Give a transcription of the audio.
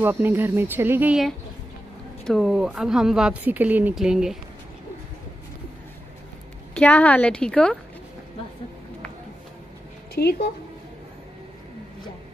वो अपने घर में चली गई है, तो अब हम वापसी के लिए निकलेंगे। क्या हाल है, ठीक हो? ठीक हो?